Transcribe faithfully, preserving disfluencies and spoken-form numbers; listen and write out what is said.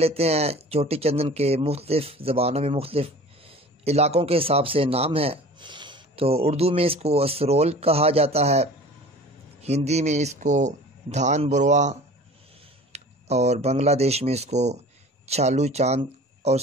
लेते हैं। छोटी चंदन के मुख्तलिफ़ ज़बानों में मुख्तलिफ़ इलाकों के हिसाब से नाम है। तो उर्दू में इसको असरोल कहा जाता है, हिंदी में इसको धान बुरवा और बांग्लादेश में इसको छालू चांद। और।